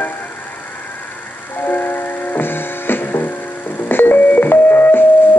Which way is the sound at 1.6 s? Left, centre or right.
Left.